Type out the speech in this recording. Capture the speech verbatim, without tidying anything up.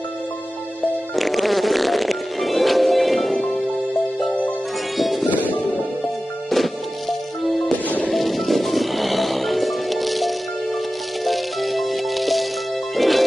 (no speech)